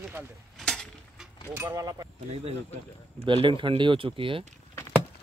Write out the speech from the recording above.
Welding ठंडी हो चुकी है।